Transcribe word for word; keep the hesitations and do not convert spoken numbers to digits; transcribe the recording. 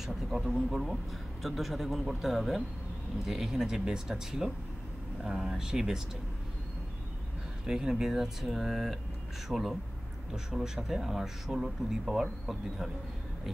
সাথে কত গুণ করব? চোদ্দোর সাথে গুণ করতে হবে যে এখানে যে বেসটা ছিল সেই বেসটাই। তো এখানে বেস আছে ষোলো, তো ষোলোর সাথে আমার ষোলো টু the পাওয়ার কত দিতে হবে?